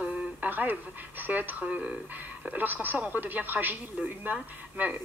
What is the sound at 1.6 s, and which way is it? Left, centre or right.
Speech, right.